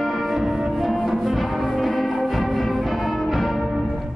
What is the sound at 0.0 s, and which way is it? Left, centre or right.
Music, centre.